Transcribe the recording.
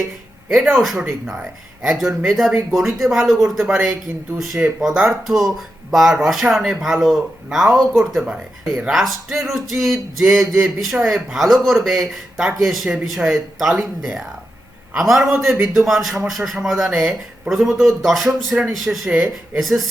এটাও সঠিক নয়। একজন মেধাবী গণিতে ভালো করতে পারে, কিন্তু সে পদার্থ বা রসায়নে ভালো নাও করতে পারে। রাষ্ট্রের উচিত যে যে বিষয়ে ভালো করবে তাকে সে বিষয়ে তালিম দেয়া। আমার মতে বিদ্যমান সমস্যা সমাধানে প্রথমত দশম শ্রেণী শেষে এসএসসি।